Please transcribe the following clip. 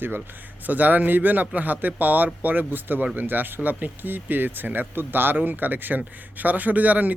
So যারা নেবেন আপনার হাতে পাওয়ার পরে বুঝতে পারবেন যে আসলে আপনি কি পেয়েছেন, এত দারুণ কালেকশন। সরাসরি যারা।